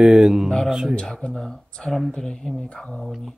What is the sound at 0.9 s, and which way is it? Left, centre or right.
Speech, centre.